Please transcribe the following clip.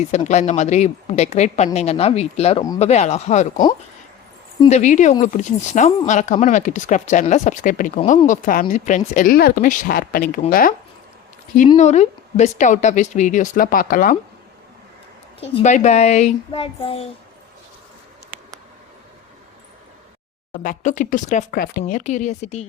சீசனுக்குலாம் இந்த மாதிரி டெக்கரேட் பண்ணிங்கன்னா வீட்டில் ரொம்பவே அழகாக இருக்கும். இந்த வீடியோ உங்களுக்கு பிடிச்சிருந்துச்சுன்னா மறக்காமல் நம்ம கிட்டுஸ் கிராஃப்ட் சேனலை சப்ஸ்கிரைப் பண்ணிக்கோங்க. உங்கள் ஃபேமிலி, ஃப்ரெண்ட்ஸ் எல்லாருக்குமே ஷேர் பண்ணிக்கோங்க. இன்னொரு best out of waste வீடியோஸில் பார்க்கலாம். Bye bye. Bye bye. Back to Kittu's Craft, crafting your curiosity.